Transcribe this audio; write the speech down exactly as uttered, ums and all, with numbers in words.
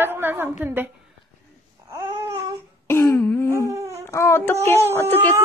짜증난 상태인데. 어, 어떡해, 어떡해.